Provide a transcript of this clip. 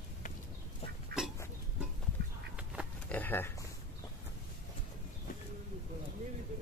Ehe.